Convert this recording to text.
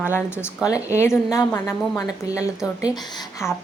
వాళ్ళని చూసుకోవాలి. ఏదున్నా మనము మన పిల్లలతోటి హ్యాపీ.